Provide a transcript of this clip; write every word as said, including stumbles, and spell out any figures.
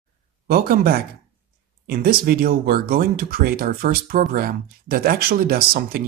Welcome back! In this video we're going to create our first program that actually does something.